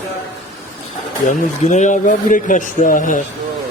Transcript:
Yalnız Günay abi habire kaçtı ha.